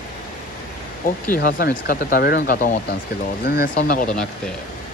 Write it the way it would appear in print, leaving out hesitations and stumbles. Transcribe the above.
大きいハサミ使って食べるんかと思ったんですけど、全然そんなことなくて。